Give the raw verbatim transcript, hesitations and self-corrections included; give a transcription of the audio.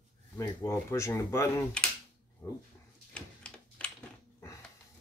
Make while pushing the button. Oh.